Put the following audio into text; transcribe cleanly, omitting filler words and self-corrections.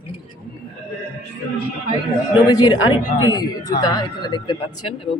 নবীজির আরেকটি জুতা এখানে দেখতে পাচ্ছেন এবং।